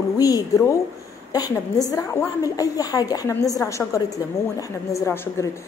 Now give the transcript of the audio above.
We grow، إحنا بنزرع، واعمل اي حاجة، إحنا بنزرع شجرة ليمون، إحنا بنزرع شجرة.